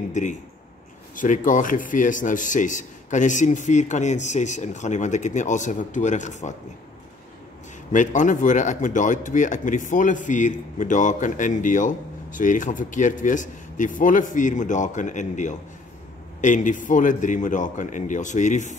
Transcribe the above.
3. So die KGV is nou 6. Kan jy sien 4 kan nie in 6 ingaan nie, want ek het nie al sy faktore gevat nie. Met ander woorde, ek moet daai 2, ek moet die volle 4 moet daar kan indeel. So hierdie gaan verkeerd wees. Die volle 4 moet daar kan indeel. En die volle 3 moet daar kan indeel. So hierdie